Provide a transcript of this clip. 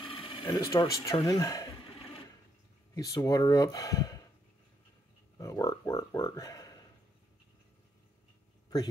And it starts turning. Heats the water up. Work, work, work.